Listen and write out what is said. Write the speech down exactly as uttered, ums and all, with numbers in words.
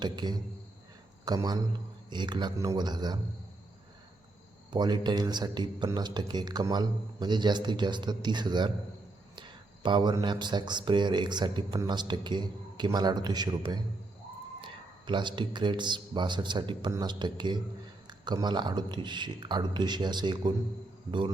टक्के, कमाल एक लाख नव्वद हजार. पॉलिटनेलसाठी पन्नास टक्के, कमाल म्हणजे जास्तीत जास्त तीस हजार. पॉवर नॅपसॅक स्प्रेअर एकसाठी पन्नास टक्के, किमान अडतीसशे रुपये. प्लास्टिक क्रेट्स बासष्टसाठी पन्नास टक्के, कमाल अडतीसशे अडतीसशे असे एकूण दोन.